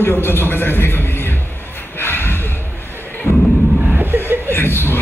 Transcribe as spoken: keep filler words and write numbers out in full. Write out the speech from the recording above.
Ndio mtoto wa kwanza katika familia. Yesu.